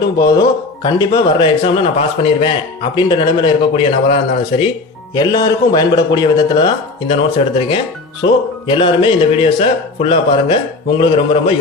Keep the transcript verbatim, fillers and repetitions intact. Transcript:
போதும், கண்டிப்பாக வர்ற எக்ஸாமில் நான் பாஸ் பண்ணிடுவேன் அப்படின்ற நிலைமையில இருக்கக்கூடிய நபராக இருந்தாலும் சரி, எல்லாருக்கும் பயன்படக்கூடிய விதத்தில் தான் இந்த நோட்ஸ் எடுத்திருக்கேன். ஸோ எல்லாருமே இந்த வீடியோஸை ஃபுல்லாக பாருங்கள், உங்களுக்கு ரொம்ப ரொம்ப.